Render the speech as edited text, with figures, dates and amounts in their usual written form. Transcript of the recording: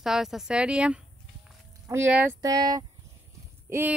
Esta serie. Y